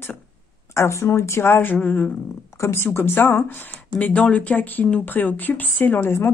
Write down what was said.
Alors, selon le tirage, comme ci ou comme ça, hein, mais dans le cas qui nous préoccupe, c'est l'enlèvement.